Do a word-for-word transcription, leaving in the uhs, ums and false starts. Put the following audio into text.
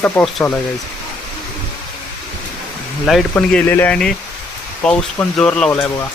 आता पाऊस चालू आहे गाईज. लाईट पण गेलेली आहे आणि पाऊस पण जोर लावलाय बघा.